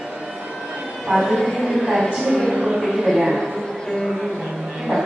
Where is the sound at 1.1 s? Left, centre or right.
Centre.